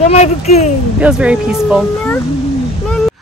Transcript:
Feels very peaceful.